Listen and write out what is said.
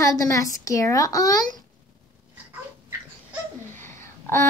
Have the mascara on.